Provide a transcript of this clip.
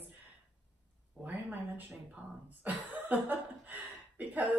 Why am I mentioning Pond's? Because